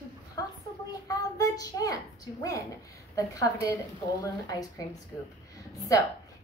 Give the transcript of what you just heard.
To possibly have the chance to win the coveted golden ice cream scoop. So.